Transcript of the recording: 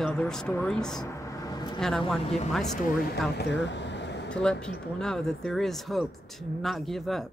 Tell their stories, and I want to get my story out there to let people know that there is hope, to not give up.